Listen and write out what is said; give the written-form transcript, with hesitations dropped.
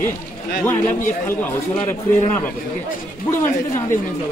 उहाँहरूलाई पनि एक खालको हौसला र प्रेरणा भएको छ कि बुढो मान्छे त जाँदै हुनुहुन्छ।